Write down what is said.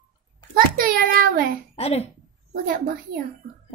Hok tu yo lawe. Ada. Bukan bahaya.